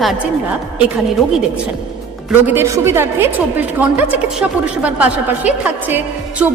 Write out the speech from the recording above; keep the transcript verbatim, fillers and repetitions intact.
সার্জেনরা এখানে রোগী দেখছেন। রোগীদের সুবিধার্থে চব্বিশ ঘন্টা চিকিৎসা পরিষেবার পাশাপাশি থাকছে।